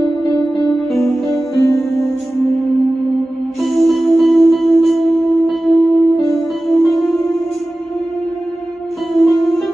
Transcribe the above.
(no speech)